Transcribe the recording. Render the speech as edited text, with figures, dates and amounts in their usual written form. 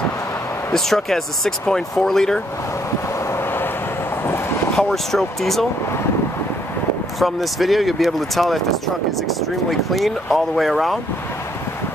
This truck has a 6.4 liter Power Stroke diesel. From this video, you'll be able to tell that this truck is extremely clean all the way around.